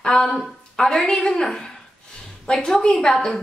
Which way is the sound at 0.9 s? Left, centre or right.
Left.